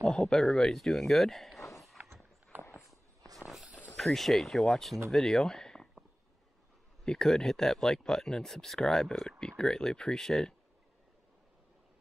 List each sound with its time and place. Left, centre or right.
0.0 s speech: centre
2.0 s walk: right
2.5 s a sound: right
3.3 s a sound: centre
3.9 s speech: centre
7.1 s speech: centre